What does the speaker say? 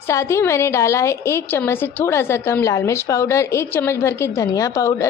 साथ ही मैंने डाला है 1 चम्मच से थोड़ा सा कम लाल मिर्च पाउडर, 1 चम्मच भर के धनिया पाउडर।